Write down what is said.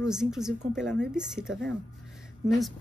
Blusinha, inclusive, comprei lá no ABC, tá vendo? Mesmo.